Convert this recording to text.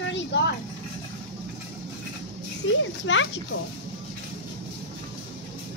Already gone. See, it's magical.